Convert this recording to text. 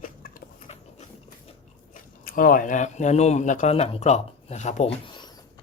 อร่อยนะเนื้อนุ่มแล้วก็หนังกรอบนะครับผม